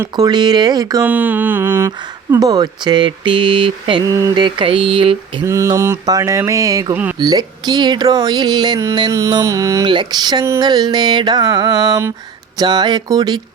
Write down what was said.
കുളിരേകും. Boche tea എന്റെ കയ്യിൽ എന്നും പണമേകും. ലക്കി ഡ്രോയിൽ എന്നെന്നും ലക്ഷങ്ങൾ നേടാം. ചായ കുടി.